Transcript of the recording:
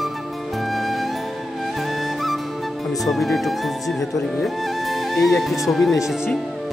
আমি ছবিটা একটু খুঁজছি ভেতরে গিয়ে। এই একটি ছবি নিয়ে এসেছি।